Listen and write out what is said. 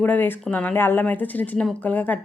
కూడా వేసుకున్నాను అండి. అల్లం అయితే చిన్న చిన్న ముక్కలుగా కట్.